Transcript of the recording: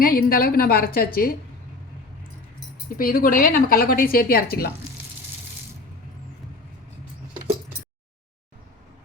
இந்த அளவுக்கு நம்ம அரைச்சாச்சு. இப்போ இது கூடவே நம்ம கடலக்கொட்டையும் சேர்த்து அரைச்சிக்கலாம்.